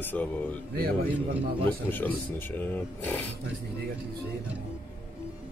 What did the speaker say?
Aber Nee, aber irgendwann mal weiß juckt mich alles nicht. Ja. Muss man es nicht negativ sehen, aber.